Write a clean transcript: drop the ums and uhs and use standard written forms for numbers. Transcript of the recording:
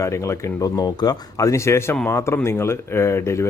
കാര്യങ്ങളൊക്കെ ഉണ്ടോ എന്ന് നോക്കുക. അതിനുശേഷം മാത്രം നിങ്ങൾ ഡെലിവറി.